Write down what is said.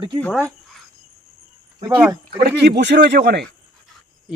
ওটা কি? ওটা কি বসে রয়েছে ওখানে?